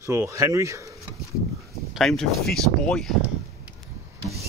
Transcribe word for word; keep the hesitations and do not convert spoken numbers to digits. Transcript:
So, Henry, time to feast, boy.